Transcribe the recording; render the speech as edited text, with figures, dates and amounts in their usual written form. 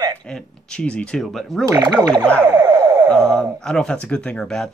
And cheesy too, but really, really loud. I don't know if that's a good thing or a bad